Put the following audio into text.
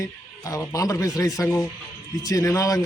ఆంధ్రప్రదేశ్ రైతు సంఘం ఇచ్చే నినాదం.